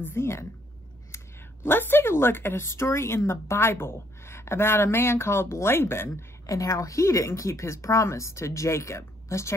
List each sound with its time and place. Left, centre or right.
0.0 s speech: left
6.4 s speech: left